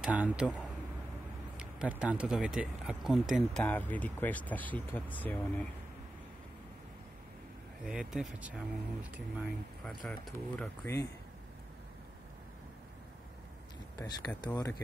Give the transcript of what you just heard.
Pertanto dovete accontentarvi di questa situazione. Vedete, facciamo un'ultima inquadratura qui. Il pescatore che